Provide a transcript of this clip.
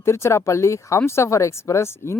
Tiruchirappalli Humsafar express.